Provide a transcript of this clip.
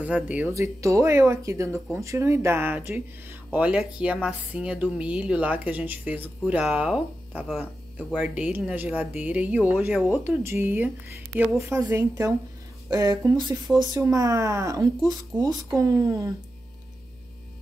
A Deus. E tô eu aqui dando continuidade. Olha aqui a massinha do milho lá que a gente fez o curau. Eu guardei ele na geladeira e hoje é outro dia. E eu vou fazer então como se fosse um cuscuz com...